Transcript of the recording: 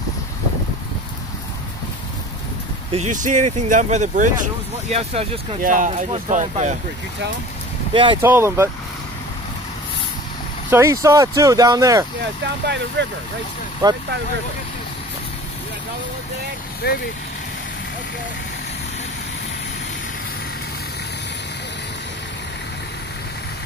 Did you see anything down by the bridge? Yeah, there was one. Yes, I was just going to tell him. There's one burning by the bridge. You tell him? Yeah, I told him, but... So he saw it too, down there. Yeah, it's down by the river. Right by the river. You got another one, Dad? Maybe. Okay.